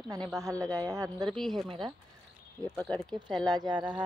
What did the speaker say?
मैंने बाहर लगाया है, अंदर भी है मेरा, ये पकड़ के फैला जा रहा।